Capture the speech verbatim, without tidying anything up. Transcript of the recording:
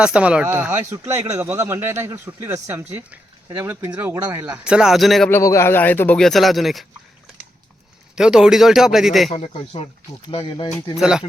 असता मला वाटतं. हा हा सुटला इकडे बघा मंडळी, ना इकडे सुटली रस्सी आमची, त्याच्यामुळे पिंजरा उघडा राहिला. चला, अजून एक आपला बघू आहे तो बघूया. चला, अजून एक ठेवतो होडीजवळ ठेव आपल्या तिथे. कैसो तुटला गेला आणि. चला.